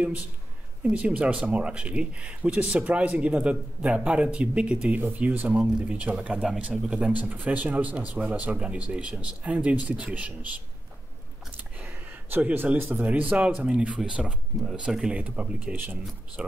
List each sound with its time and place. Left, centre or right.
0.8 s speech: right
11.5 s a sound: right
13.0 s speech: right; by 15.1 s centre
15.1 s speech: right